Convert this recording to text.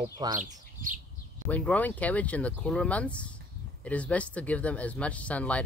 Plant. When growing cabbage in the cooler months, it is best to give them as much sunlight